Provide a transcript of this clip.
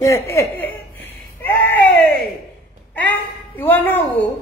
Ẹ ìwọ náà wò ó.